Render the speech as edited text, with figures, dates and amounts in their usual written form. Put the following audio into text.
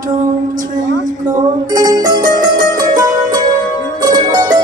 2, 3, go.